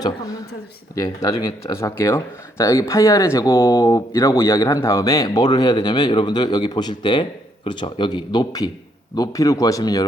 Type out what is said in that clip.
방면 찾읍시다. 예, 나중에 자주 할게요. 자, 여기 파이 r의 제곱이라고 이야기를 한 다음에 뭐를 해야 되냐면 여러분들 여기 보실 때, 그렇죠. 여기 높이를 구하시면.